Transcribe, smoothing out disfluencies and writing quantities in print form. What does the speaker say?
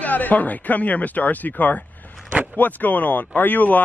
All right, come here, Mr. RC car. What's going on? Are you alive?